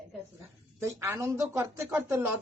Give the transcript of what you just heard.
তাই আনন্দ করতে করতে।